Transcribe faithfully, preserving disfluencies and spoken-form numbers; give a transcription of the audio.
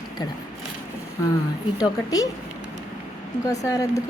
ఇక్కడ ఇటొకటి, ఇంకోసారి అద్దుకో.